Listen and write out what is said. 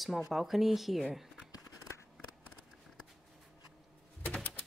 Small balcony here.